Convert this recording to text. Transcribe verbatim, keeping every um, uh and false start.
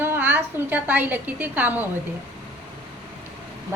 आज तुमच्या ताईला किती कामं होते.